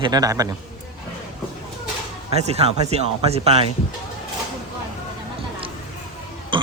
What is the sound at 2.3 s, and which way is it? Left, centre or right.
Speech, right.